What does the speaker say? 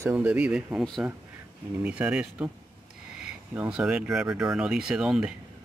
Sé dónde vive. Vamos a minimizar esto y vamos a ver driver door, no dice dónde.